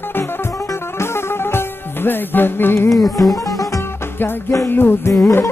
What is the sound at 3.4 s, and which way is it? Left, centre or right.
Music, left.